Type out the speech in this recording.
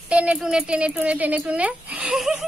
টেনে টুনে টেনে টুনে টেনে টুনে।